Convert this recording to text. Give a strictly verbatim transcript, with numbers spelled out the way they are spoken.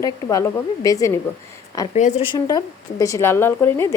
একটু ভালোভাবে ভেজে নিব। আর পেঁয়াজ রসুনটা বেশি লাল লাল করে নিয়ে।